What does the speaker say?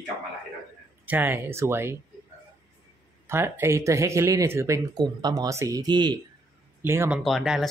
กลับมาหลายแล้วนะ ใช่สวย พระไอตัว heckelii เนี่ยถือเป็นกลุ่มปลาหมอสีที่ เลี้ยงกับมังกรได้และ